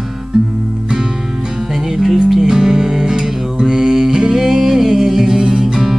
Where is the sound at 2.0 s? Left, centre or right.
Centre.